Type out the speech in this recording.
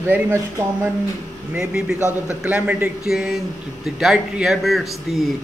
Very much common, maybe because of the climatic change, the dietary habits, the